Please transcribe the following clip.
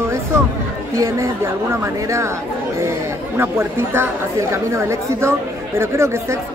Eso tiene de alguna manera una puertita hacia el camino del éxito, pero creo que Sex